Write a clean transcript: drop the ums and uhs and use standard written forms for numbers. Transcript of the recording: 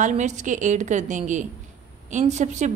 लाल मिर्च के ऐड कर देंगे। इन सबसे।